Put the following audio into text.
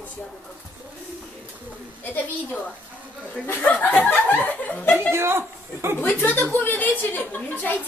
Это видео. Видео. Вы что так увеличили? Уменьшайте.